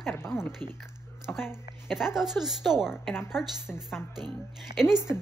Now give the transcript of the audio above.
I got a bone to pick, okay? If I go to the store and I'm purchasing something, it needs to